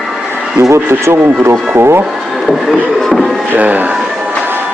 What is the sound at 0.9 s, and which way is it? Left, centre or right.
Speech, right.